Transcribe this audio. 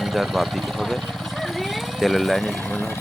Jar বাদ দিতে হবে, তেলের লাইনে ঝামেলা।